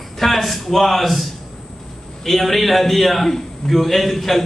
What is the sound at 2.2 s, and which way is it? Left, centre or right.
A man's voice, centre.